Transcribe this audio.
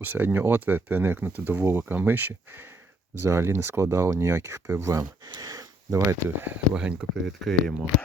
Безпосередньо отвір проникнути до вулика миші взагалі не складало ніяких проблем. Давайте легенько привідкриємо.